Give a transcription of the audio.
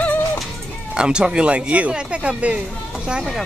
I'm talking like you. Which one did I pick up, baby? Which one I pick up?